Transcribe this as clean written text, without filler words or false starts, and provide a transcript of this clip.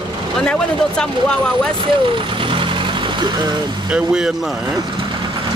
Ọna wẹ ne I do tama uwa, wa wẹ ẹse o. Okay, ẹwe na, eh?